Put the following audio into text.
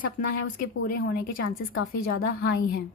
सपना है उसके पूरे होने के चांसेस काफ़ी ज़्यादा हाई हैं।